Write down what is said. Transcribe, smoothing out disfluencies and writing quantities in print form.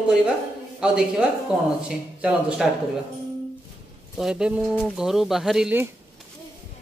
କରିବା ଆଉ ଦେଖିବା କ'ଣ ଅଛି। ଚାଲନ୍ତୁ ଷ୍ଟାର୍ଟ କରିବା। ତ ଏବେ ମୁଁ ଘରୁ ବାହାରିଲି।